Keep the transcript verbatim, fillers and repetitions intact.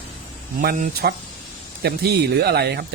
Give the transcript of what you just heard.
มันช็อต เต็มที่หรืออะไรครับ